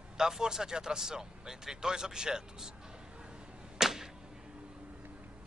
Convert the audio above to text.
Da força de atração entre dois objetos.